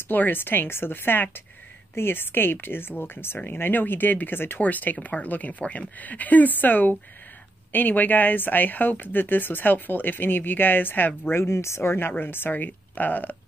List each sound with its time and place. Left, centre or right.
0.1 s speech: left